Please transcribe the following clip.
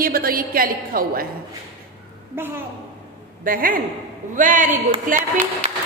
ये बताइए क्या लिखा हुआ है? बहन। बहन, very good, clapping.